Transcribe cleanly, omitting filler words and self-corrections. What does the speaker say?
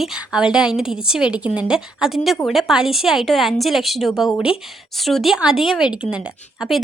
അവളുടെ കയ്യിൽ നിന്ന് തിരിച്ച് മേടിക്കുന്നുണ്ട്. അതിന്റെ കൂടെ പലിശയായിട്ട് ഒരു 5 ലക്ഷം രൂപ കൂടി ശ്രുതി അധികം മേടിക്കുന്നുണ്ട്. അപ്പോൾ.